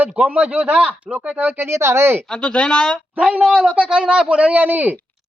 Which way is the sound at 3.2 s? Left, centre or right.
Right.